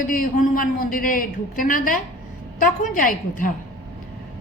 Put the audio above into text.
যদি হনুমান মন্দিরে ঢুকতে না দেয় তখন যাই কোথা?